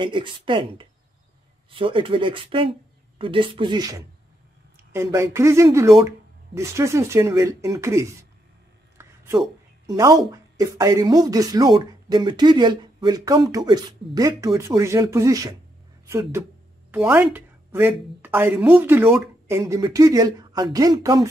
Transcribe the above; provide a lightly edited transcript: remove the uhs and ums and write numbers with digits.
And expand. So it will expand to this position. And by increasing the load, the stress and strain will increase. So now if I remove this load, the material will come to its back to its original position. So the point where I remove the load and the material again comes.